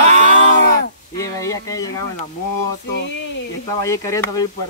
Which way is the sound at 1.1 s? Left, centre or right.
Centre.